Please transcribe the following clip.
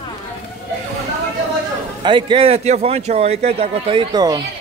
Ahí queda, tío Foncho, ahí queda acostadito.